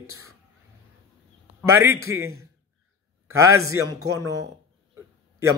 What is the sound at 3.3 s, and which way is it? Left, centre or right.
Speech, centre.